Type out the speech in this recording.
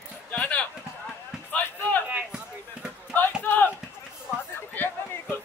जाना।